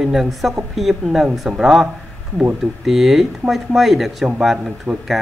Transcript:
នឹងសុខភាពនិងសម្រស់។ ក្បួនទស្សន៍ទាយថ្មីៗដែលខ្ញុំបាទនឹងធ្វើការ